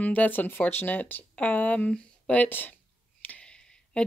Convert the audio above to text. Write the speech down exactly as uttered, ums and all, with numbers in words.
That's unfortunate. Um, but I